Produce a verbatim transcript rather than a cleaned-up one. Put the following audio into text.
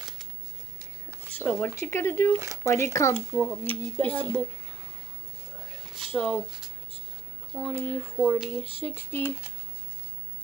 So, so what you gonna do when you come for me, You see. So, twenty, forty, sixty.